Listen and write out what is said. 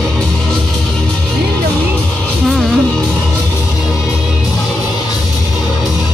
Ayun, lamig.